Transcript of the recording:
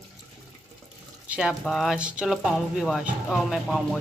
शाबाश। चलो पाँव भी वाश, आओ मैं पाँव।